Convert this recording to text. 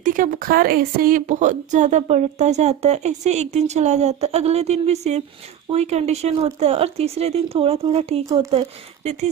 रिद्धि का बुखार ऐसे ही बहुत ज़्यादा बढ़ता जाता है। ऐसे एक दिन चला जाता है, अगले दिन भी सेम वही कंडीशन होता है और तीसरे दिन थोड़ा थोड़ा ठीक होता है। रिद्धि।